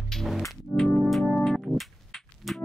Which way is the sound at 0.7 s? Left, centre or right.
Centre.